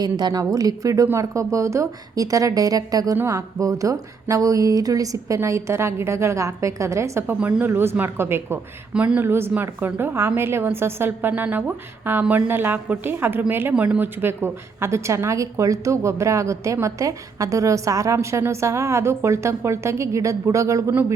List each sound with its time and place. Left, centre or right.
0.0 s a woman's voice: right
3.2 s speech: right
7.6 s a woman's voice: right
8.9 s speech: centre
9.2 s a woman's voice: right